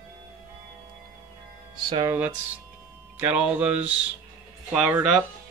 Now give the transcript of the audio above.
So let's get all those floured up.